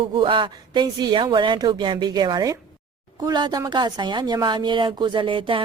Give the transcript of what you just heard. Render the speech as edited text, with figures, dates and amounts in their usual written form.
ခုအား သိမ်းဆည်းရန် ဝရမ်းထုတ်ပြန်ပေးခဲ့ပါတယ်။ ကုလသမဂ္ဂဆိုင်ရာ မြန်မာအမြဲတမ်းကိုယ်စားလှယ် သံ